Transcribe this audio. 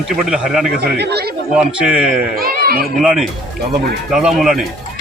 बंटी पाटील हरियाणा केसरी व आमचे मुलाणी, दादा मुलाणी.